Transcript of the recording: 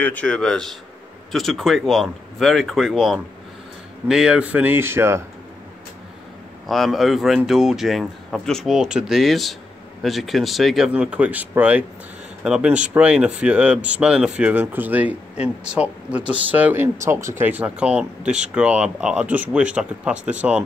YouTubers, just a quick one, very quick one. Neofinetia. I am overindulging. I've just watered these, as you can see, gave them a quick spray, and I've been spraying a few, smelling a few of them because they're just so intoxicating. I can't describe. I just wished I could pass this on.